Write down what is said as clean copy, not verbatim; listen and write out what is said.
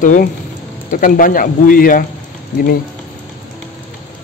Itu kan banyak buih ya, gini.